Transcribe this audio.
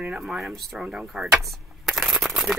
Up mine. I'm just throwing down cards. The